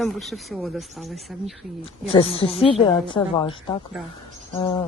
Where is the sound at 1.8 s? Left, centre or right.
Centre.